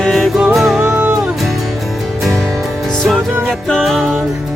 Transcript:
소중했던.